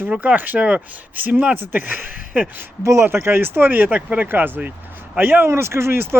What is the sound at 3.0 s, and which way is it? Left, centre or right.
Speech, right.